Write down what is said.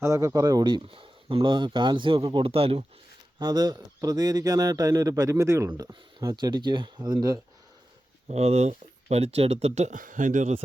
അതൊക്കെ കുറേ ഒടിയും. നമ്മൾ കാൽസ്യമൊക്കെ കൊടുത്താലും അത് പ്രതികരിക്കാനായിട്ട് അതിനൊരു പരിമിതികളുണ്ട്. ആ ചെടിക്ക് അതിന്റെ അത് വലിച്ചെടുത്തിട്ട് അതിന്റെ.